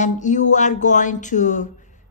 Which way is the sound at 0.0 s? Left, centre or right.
Centre.